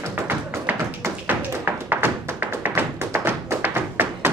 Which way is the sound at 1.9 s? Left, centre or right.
Right.